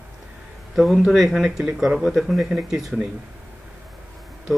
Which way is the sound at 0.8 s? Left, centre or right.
Centre.